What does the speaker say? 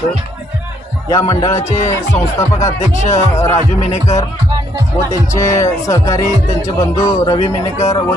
या मंडळाचे संस्थापक अध्यक्ष राजू मिनेकर व त्यांचे सहकारी, त्यांचे बंधू रवी मिनेकर व